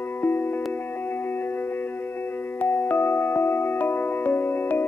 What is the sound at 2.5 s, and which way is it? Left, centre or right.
Music, left.